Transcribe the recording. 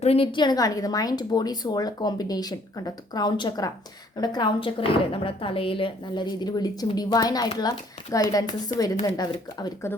ട്രിനിറ്റിയാണ് കാണിക്കുന്നത്. Mind body soul combination കണ്ടോ? Crown ചക്ര, നമ്മുടെ ക്രൗൺ ചക്രയിൽ നമ്മുടെ തലയിൽ നല്ല രീതിയിൽ വെളിച്ചം, ഡിവൈൻ ആയിട്ടുള്ള ഗൈഡൻസസ് വരുന്നുണ്ട് അവർക്ക്. അവർക്കത്.